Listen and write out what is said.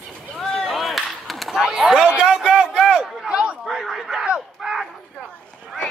Go, go, go, go! Go! Go!